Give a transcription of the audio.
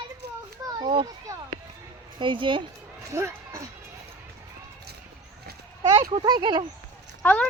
ও এই যে, এই কোথায় গেলে?